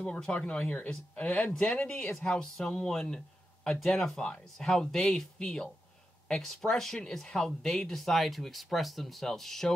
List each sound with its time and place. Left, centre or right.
0.0 s speech: centre